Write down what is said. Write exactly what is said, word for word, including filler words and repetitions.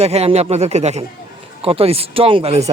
দেখাই আমি আপনাদেরকে, দেখেন কত স্ট্রং ব্যালেন্স।